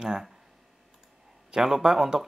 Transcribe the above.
Nah, jangan lupa untuk